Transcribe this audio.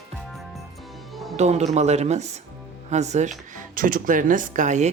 Dondurmalarımız hazır. Çocuklarınız gayet